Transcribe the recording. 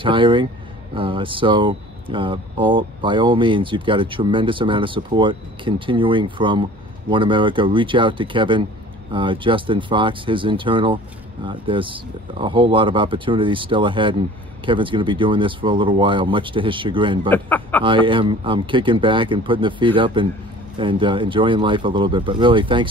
Retiring. So by all means, you've got a tremendous amount of support continuing from OneAmerica. Reach out to Kevin, Justin Fox, his internal. There's a whole lot of opportunities still ahead, and Kevin's going to be doing this for a little while, much to his chagrin. But I'm kicking back and putting the feet up and enjoying life a little bit. But really, thanks.